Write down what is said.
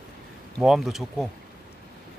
모암도 좋고.